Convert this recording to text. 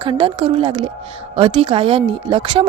खंडन करू लागले. अतिकायांनी लक्ष्मण.